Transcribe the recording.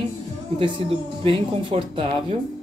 Um tecido bem confortável.